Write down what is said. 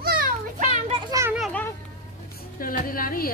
Wow, sampai sana guys. Udah lari-lari ya.